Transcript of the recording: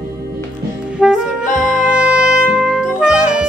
솔라. 도라.